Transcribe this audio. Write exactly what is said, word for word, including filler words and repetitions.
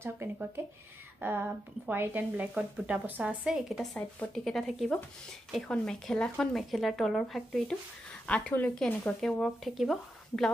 চাওক, এনেকুৱাকৈ white and ব্লেকত বুটা বচা আছে। এইকেইটা ছাইড পটিকেইটা থাকিব। এইখন মেখেলাখন, মেখেলাৰ তলৰ ভাগটো এইটো আঁঠুলৈকে এনেকুৱাকৈ ৱৰ্ক থাকিব। ব্লাউজ।